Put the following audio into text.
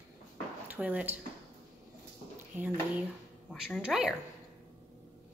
Toilet and the washer and dryer.